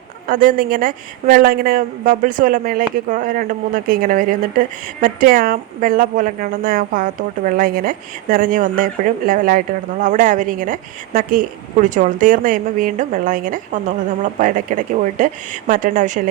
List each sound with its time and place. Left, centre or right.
0.3 s a woman's voice: right